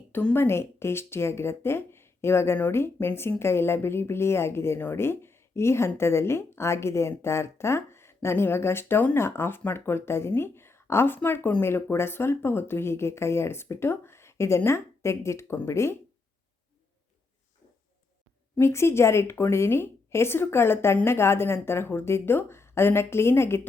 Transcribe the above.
ತುಂಬಾ ಟೇಸ್ಟಿಯಾಗಿರುತ್ತೆ. ಇವಾಗ ನೋಡಿ, ಮೆಣಸಿನ್ಕಾಯಿ ಎಲ್ಲ ಬಿಳಿ ಬಿಳಿ ಆಗಿದೆ ನೋಡಿ. ಈ ಹಂತದಲ್ಲಿ ಆಗಿದೆ ಅಂತ ಅರ್ಥ. ನಾನಿವಾಗ ಸ್ಟೌವ್ನ ಆಫ್ ಮಾಡ್ಕೊಳ್ತಾ ಇದ್ದೀನಿ. ಆಫ್ ಮಾಡ್ಕೊಂಡ್ಮೇಲೂ ಕೂಡ ಸ್ವಲ್ಪ ಹೊತ್ತು ಹೀಗೆ ಕೈ ಆಡಿಸ್ಬಿಟ್ಟು ಇದನ್ನು ತೆಗೆದಿಟ್ಕೊಂಬಿಡಿ. ಮಿಕ್ಸಿ ಜಾರ್ ಇಟ್ಕೊಂಡಿದ್ದೀನಿ. ಹೆಸರು ಕಾಳು ತಣ್ಣಗಾದ ನಂತರ ಹುರಿದಿದ್ದು ಅದನ್ನು ಕ್ಲೀನಾಗಿ.